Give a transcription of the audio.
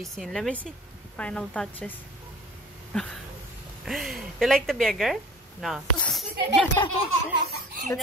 Let me see. Final touches. You like to be a girl? No. That's